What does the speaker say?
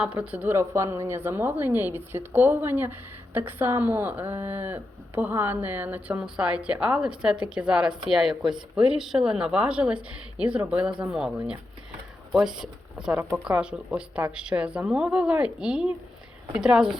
Процедура оформлення замовлення і відслідковування так само погане на цьому сайті, але все-таки зараз я якось вирішила, наважилась і зробила замовлення. Ось зараз покажу ось так, що я замовила, і відразу.